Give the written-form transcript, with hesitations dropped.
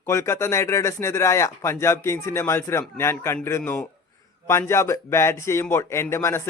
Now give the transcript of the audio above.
Kolkata night റൈഡേഴ്സിനെതിരായ Punjab കിങ്സിന്റെ മത്സരം ഞാൻ കണ്ടിരുന്നു. പഞ്ചാബ് ബാറ്റ് ചെയ്യുമ്പോൾ എന്റെ മനസ്സ്